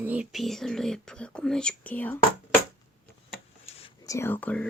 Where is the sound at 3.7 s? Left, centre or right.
Left.